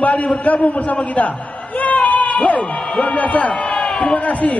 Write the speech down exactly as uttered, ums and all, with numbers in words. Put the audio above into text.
Kembali bergabung bersama kita. Wow, luar biasa. Terima kasih.